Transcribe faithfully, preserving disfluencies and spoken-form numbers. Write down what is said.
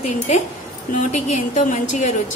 తింటే నోటికి ఎంతో మంచిగా రుచి.